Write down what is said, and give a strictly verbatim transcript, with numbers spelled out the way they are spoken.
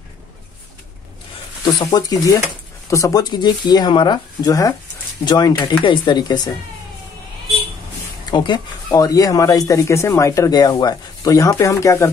तो सपोज कीजिए तो सपोज कीजिए कि ये हमारा जो है जॉइंट है, ठीक है, इस तरीके से, ओके, और ये हमारा इस तरीके से माइटर गया हुआ है। तो यहाँ पे हम क्या करते